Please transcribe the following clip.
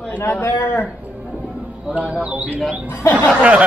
Another. Wala na, OB na.